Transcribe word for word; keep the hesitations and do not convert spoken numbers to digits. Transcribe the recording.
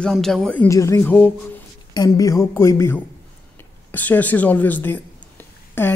Exam, चाहे वो engineering हो, M B A हो, कोई भी हो, stress is always there.